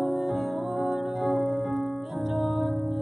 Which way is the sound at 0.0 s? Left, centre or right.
Centre.